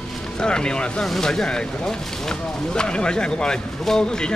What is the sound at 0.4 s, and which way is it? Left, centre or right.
Speech, left.